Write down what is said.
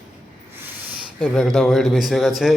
এই ব্যাগটা ওয়েট বেশি হয়ে গেছে।